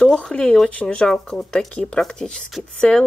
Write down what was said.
И очень жалко, вот такие практически целые.